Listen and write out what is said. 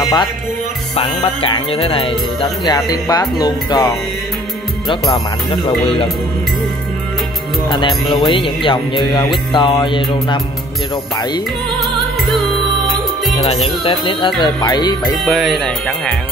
Bass phẳng, bass cạn như thế này thì đánh ra tiếng bass luôn tròn, rất là mạnh, rất là uy lực. Anh em lưu ý những dòng như Victor 05, 07 hay là những Technics SV7, 7B này chẳng hạn.